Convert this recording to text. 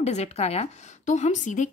Digit का आया तो हम सीधे।